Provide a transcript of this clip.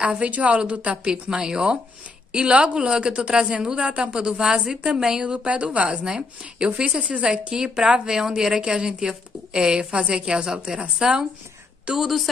a videoaula do tapete maior. E logo, logo eu tô trazendo o da tampa do vaso e também o do pé do vaso, né? Eu fiz esses aqui pra ver onde era que a gente ia fazer aqui as alterações. Tudo.